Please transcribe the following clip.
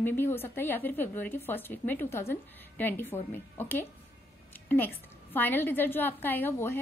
में भी हो सकता है या फिर फरवरी के फर्स्ट वीक में 2024 में। Okay, next final result जो आपका आएगा वो है।